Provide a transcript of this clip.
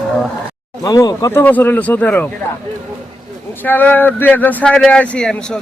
মামু, কত বছর হলো সৌদি আরব? 2004-এ আইছি আমি।